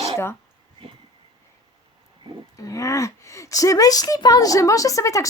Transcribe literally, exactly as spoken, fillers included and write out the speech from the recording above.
To. Czy myśli pan, że może sobie tak